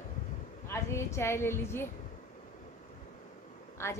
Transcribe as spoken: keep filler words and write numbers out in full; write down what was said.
आज ये चाय ले लीजिए। आज।